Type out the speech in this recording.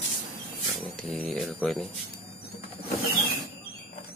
Ini di elko ini.